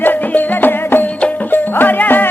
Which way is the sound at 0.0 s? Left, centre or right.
Left.